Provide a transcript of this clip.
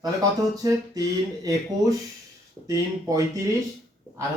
তাহলে কত হচ্ছে? 3 21, 3 35 আর।